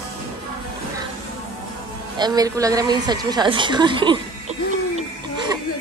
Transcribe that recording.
मेरे को लग रहा है मेरी सच में शादी हो रही है।